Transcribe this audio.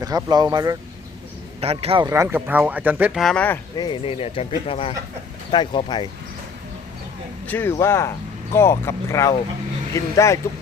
นะครับเรามา ทานข้าวร้านกะเพราอาจารย์เพชรพามา นี่นี่เนี่ยอาจารย์เพชรพามา ใต้คอไผ่ ชื่อว่าก็กะเพรากินได้ทุก